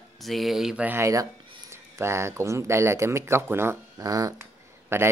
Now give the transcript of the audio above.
GE V2 đó. Và cũng đây là cái mic gốc của nó đó. Và đây.